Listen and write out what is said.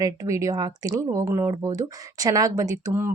Video ಹಾಕ್ತೀನಿ, ಹೋಗಿ ನೋಡ್ಬೋದು. ಚೆನ್ನಾಗಿ ಬಂದಿತ್ತು ತುಂಬ.